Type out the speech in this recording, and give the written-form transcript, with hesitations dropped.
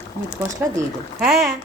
Meet মশলা দিয়ে দেবো। হ্যাঁ।